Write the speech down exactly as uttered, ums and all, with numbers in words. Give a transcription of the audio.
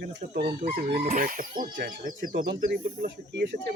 এখানে স্যার তদন্ত হয়েছে বিভিন্ন কয়েকটা পর্যায়ে আসলে, সে তদন্তের রিপোর্টগুলো আসলে কি এসেছে?